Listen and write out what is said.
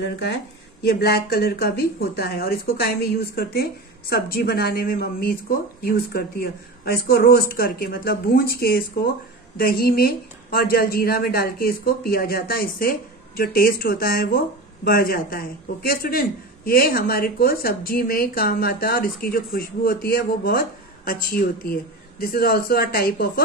Colour का है, ये ब्लैक कलर का भी होता है। और इसको काय में यूज करते हैं? सब्जी बनाने में मम्मी इसको यूज करती है। और इसको रोस्ट करके, मतलब भूंज के इसको दही में और जलजीरा में डाल के इसको पिया जाता है। इससे जो टेस्ट होता है वो बढ़ जाता है। ओके स्टूडेंट, ये हमारे को सब्जी में काम आता है और इसकी जो खुशबू होती है वो बहुत अच्छी होती है। This is also a type of.